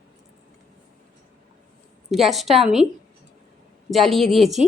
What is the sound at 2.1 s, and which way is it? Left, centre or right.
Speech, centre.